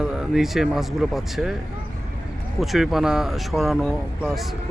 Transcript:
নিচে মাছগুলো পাচ্ছে, কচুরিপানা সরানো প্লাস।